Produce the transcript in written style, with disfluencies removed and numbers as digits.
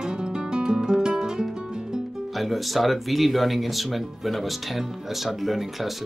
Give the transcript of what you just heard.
I started really learning instrument when I was 10. I started learning classical.